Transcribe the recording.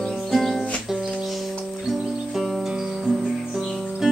(no speech)